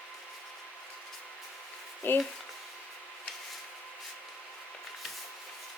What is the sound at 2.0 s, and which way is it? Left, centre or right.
Speech, left.